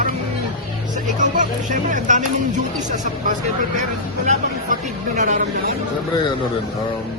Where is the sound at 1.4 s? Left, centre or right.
Right.